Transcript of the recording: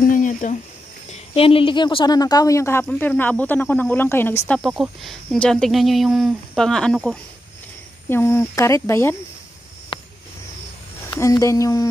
Tignan niyo to. Ayan, liligyan ko sana ng kahoy yung kahapon pero naabutan ako ng ulan kaya nag-stop ako. Diyan, tignan niyo yung pang ano ko. Yung karet ba yan? And then yung